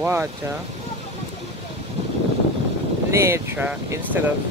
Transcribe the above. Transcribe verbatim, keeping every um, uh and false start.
Water, nature, instead of.